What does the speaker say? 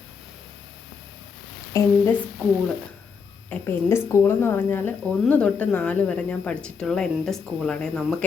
എന്റെ സ്കൂള്. അപ്പോൾ എന്റെ സ്കൂളെന്ന് പറഞ്ഞാൽ 1 തൊട്ട് 4 വരെ ഞാൻ പഠിച്ചിട്ടുള്ള എന്റെ സ്കൂളാണ്. നമുക്ക്.